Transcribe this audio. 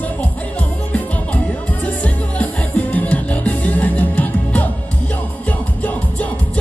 บอกให้เราก็มีความหวังฉันเสียเวลาไหนที่มีเวลาเหลือในที่แรกกันโยโยโยโย